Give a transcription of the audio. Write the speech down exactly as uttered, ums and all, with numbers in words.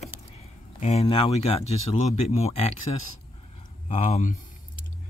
And now we got just a little bit more access. Um,